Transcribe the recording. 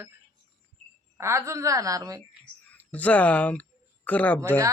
अजून जाणार मी. जा, कर म्हणजे. अपदा.